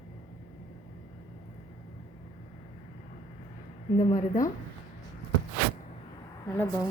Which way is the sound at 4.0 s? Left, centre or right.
Left.